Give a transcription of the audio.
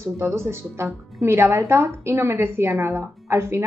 Resultados de su TAC. Miraba el TAC y no me decía nada. Al final.